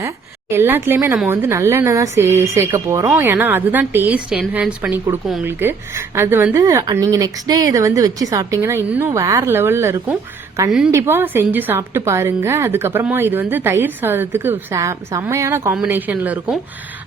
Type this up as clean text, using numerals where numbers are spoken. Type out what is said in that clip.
எல்லாத்துலேயுமே நம்ம வந்து நல்லெண்ணெய் தான் சேர்க்க போகிறோம். ஏன்னா அதுதான் டேஸ்ட் என்ஹான்ஸ் பண்ணி கொடுக்கும் உங்களுக்கு. அது வந்து நீங்கள் நெக்ஸ்ட் டே இதை வந்து வச்சு சாப்பிட்டீங்கன்னா இன்னும் வேறு லெவலில் இருக்கும். கண்டிப்பாக செஞ்சு சாப்பிட்டு பாருங்க. அதுக்கப்புறமா இது வந்து தயிர் சாதத்துக்கு செம்மையான காம்பினேஷனில் இருக்கும்.